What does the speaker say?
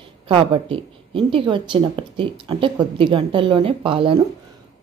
కాబట్టి ఇంటికి వచ్చిన ప్రతి అంటే కొద్ది గంటల్లోనే పాలను